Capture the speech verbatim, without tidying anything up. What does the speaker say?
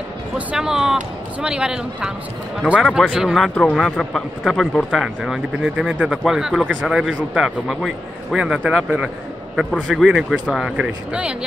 Possiamo, possiamo arrivare lontano, secondo me. Novara può essere un altro, un'altra tappa importante, no? Indipendentemente da quale, quello che sarà il risultato, ma voi, voi andate là per, per proseguire in questa crescita. Noi andiamo.